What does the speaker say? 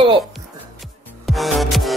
Luego.